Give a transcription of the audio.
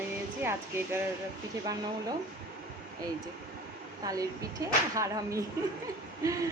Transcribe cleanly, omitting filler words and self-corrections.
নিয়েছি। আজকে এটার পিঠে বানানো হলো, এই যে তালের পিঠে। আর আমি।